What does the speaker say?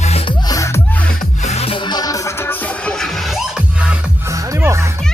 Ánimo.